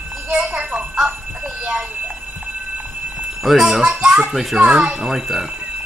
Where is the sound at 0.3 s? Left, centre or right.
Centre.